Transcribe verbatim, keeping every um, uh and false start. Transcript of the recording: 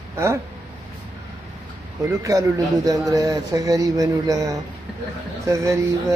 ها؟ ولو كانوا لولو داندرا چە غەریبەن ولا چە غەریبە.